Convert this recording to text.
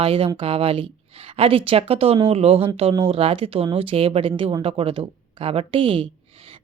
ఆయుధం కావాలి. అది చెక్కతోనూ లోహంతోనూ రాతితోనూ చేయబడింది ఉండకూడదు. కాబట్టి.